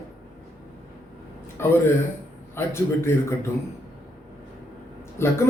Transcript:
அவர் ஆட்சி பெற்று இருக்கட்டும். லக்ன.